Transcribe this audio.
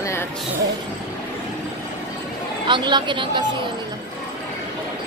Ang laki ng casino nila.